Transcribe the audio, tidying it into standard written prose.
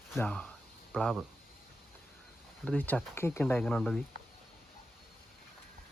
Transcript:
ഇതാ പ്ലാവ്. ഇവിടെ ഈ ചക്കയൊക്കെ ഉണ്ടായിരിക്കണുണ്ടത്.